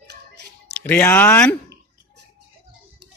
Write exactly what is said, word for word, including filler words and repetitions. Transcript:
Riyan.